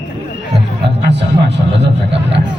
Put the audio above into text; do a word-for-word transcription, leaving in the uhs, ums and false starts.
আচ্ছা, মাশাআল্লাহ, জাযাকাল্লাহ।